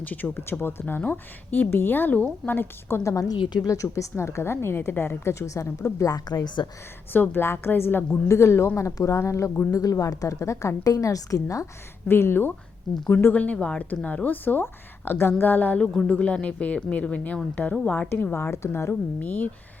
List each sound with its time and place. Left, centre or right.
0.0 s speech: left
3.0 s a woman's voice: left
6.1 s a woman's voice: left
7.1 s a woman's voice: left
12.0 s speech: left